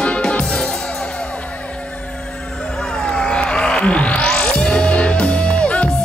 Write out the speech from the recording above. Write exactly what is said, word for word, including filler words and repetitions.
I'm